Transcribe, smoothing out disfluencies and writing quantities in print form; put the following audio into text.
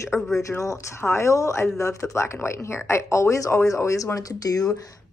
Original tile. I love the black and white in here. I always, always, always wanted to do